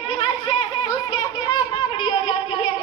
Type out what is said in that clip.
हर शय उसके एहतराम में खड़ी हो जाती है।